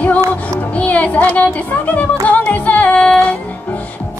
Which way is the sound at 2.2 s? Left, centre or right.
Left.